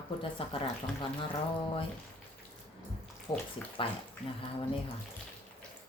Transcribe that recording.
พุทธศักราช 2568 นะคะ วันนี้ค่ะ